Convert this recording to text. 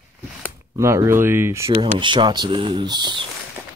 I'm not really sure how many shots it is.